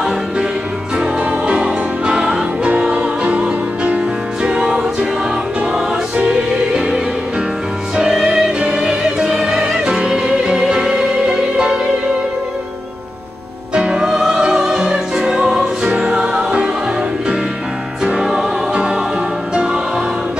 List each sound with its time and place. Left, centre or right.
1.4 s music: centre
4.6 s music: centre
5.7 s music: right
7.9 s music: centre
13.7 s music: centre
18.0 s music: centre
18.7 s music: right